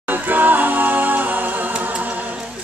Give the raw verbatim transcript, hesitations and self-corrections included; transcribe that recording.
God.